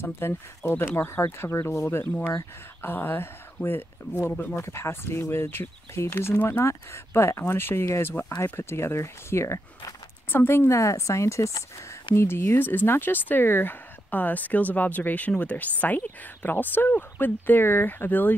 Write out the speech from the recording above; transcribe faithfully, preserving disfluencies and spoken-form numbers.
Something a little bit more hard covered, a little bit more uh, with a little bit more capacity with pages and whatnot. But I want to show you guys what I put together here. Something that scientists need to use is not just their uh, skills of observation with their sight, but also with their ability.